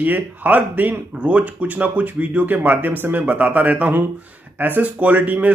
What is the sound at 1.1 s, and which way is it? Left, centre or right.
Speech, right.